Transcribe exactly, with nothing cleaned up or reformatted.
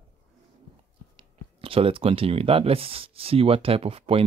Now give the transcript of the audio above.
So let's continue with that. Let's see what type of point.